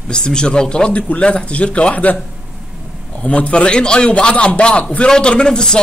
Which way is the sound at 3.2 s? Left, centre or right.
Left.